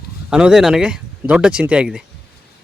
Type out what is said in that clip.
ಅನ್ನೋದೇ ನನಗೆ ದೊಡ್ಡ ಚಿಂತೆಯಾಗಿದೆ.